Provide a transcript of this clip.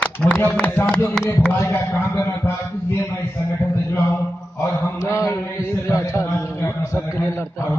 मुझे अपने साथियों के लिए भलाई का काम करना था, इसलिए मैं इस संगठन से जुड़ा हूँ। और हम ना, ये भी अच्छा आदमी है, सबके लिए लड़ता है।